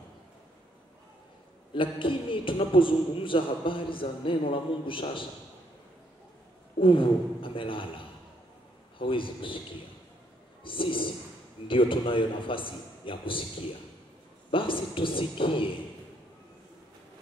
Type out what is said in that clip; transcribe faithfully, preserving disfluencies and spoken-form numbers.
Lakini tunapozungumza habari za neno la Mungu sasa, huyu amelala, hawezi kusikia. Sisi ndio tunayo nafasi ya kusikia. Basi tusikie.